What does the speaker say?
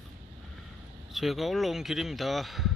제가 올라온 길입니다.